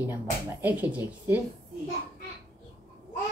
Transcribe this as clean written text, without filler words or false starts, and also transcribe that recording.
Baba ekeceksin.